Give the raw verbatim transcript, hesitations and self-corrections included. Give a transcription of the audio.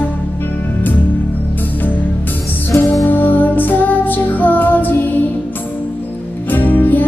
Słońce przychodzi.